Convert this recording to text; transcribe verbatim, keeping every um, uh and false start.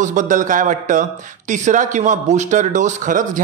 डोसबद्दल काय वाटतं? तिसरा किंवा बूस्टर डोस खरंच घ्या.